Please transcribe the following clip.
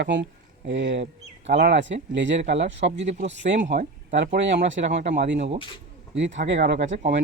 এরকম কালার আছে, লেজের কালার সব যদি পুরো সেম হয় তারপরেই আমরা সেরকম একটা মাদি নেবো। যদি থাকে কারোর কাছে কমেন্ট।